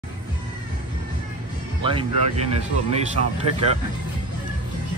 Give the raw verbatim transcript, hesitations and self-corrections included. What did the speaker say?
Lane drug in this little Nissan pickup.